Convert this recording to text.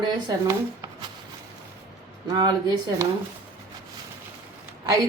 వేసాను, 4 వేసాను, 5.